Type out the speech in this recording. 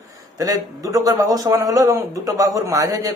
তাহলে দুটো করে বাহু সমান হলো এবং দুটো বাহুর মাঝে যে